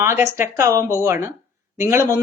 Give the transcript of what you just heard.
ആകെ സ്റ്റക്ക് ആവാൻ പോവുകയാണ്. നിങ്ങളും.